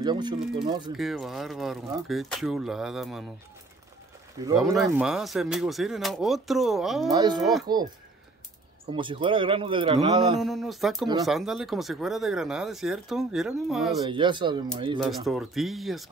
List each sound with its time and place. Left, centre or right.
0.0 s speech: centre
0.9 s speech: centre
4.6 s speech: centre
7.1 s speech: centre
7.3 s speech: centre
7.6 s speech: centre
8.9 s speech: centre
10.4 s speech: centre
14.0 s speech: centre
15.0 s speech: centre